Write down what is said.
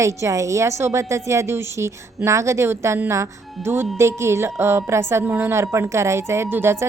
आहे. यासोबतच या दिवशी नागदेवतांना दूध देखील प्रसाद म्हणून अर्पण करायचं आहे. दुधाचा.